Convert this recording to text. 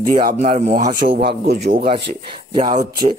দিয়ে আপনার মহাসৌভাগ্য যোগ আছে, যা হচ্ছে।